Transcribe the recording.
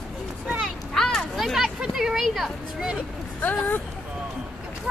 Ah, go back from the arena. It's really.